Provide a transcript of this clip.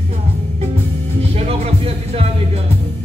Scenografia titanica.